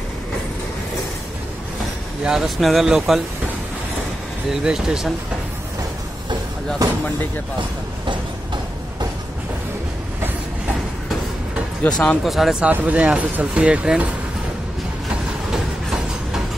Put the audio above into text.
ये Adarsh Nagar local railway station Azadpur Mandi के पास का, जो शाम को 7:30 बजे यहाँ से चलती है ट्रेन।